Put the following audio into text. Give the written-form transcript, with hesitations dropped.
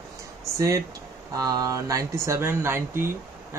Set 97, 90।